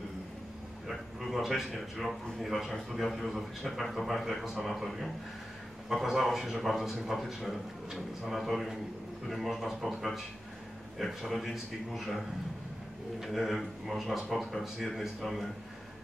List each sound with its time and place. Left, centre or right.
0.8 s a sound: centre
1.6 s a man's voice: centre
11.0 s a man's voice: centre
13.2 s a man's voice: centre